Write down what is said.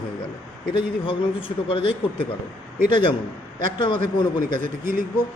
হয়ে গেল। এটা যদি ভগ্নাংশ ছোটো করা যায় করতে পারো। এটা যেমন একটার মাথায় পৌনঃপুনিক আছে, এটা কী লিখবো?